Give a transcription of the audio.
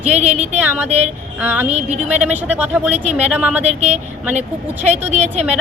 যে র্যালিতে আমাদের আমি বিডিও ম্যাডামের সাথে কথা বলেছি, ম্যাডাম আমাদেরকে মানে খুব উৎসাহিত দিয়েছে।